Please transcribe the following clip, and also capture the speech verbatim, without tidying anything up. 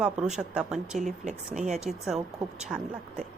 वापरू शकता, पण चिली फ्लेक्सने याची चव खूप छान लागते.